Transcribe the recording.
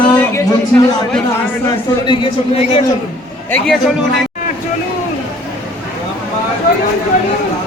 বলছি আপনারা আস্তে আস্তে একটু নিচে নেমে যাবেন। এগিয়ে চলুন, চলুন, চলুন, চলুন।